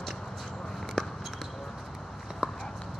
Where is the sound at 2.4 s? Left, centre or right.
Right.